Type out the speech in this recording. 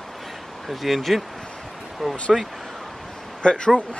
There's the engine, obviously. Petrol.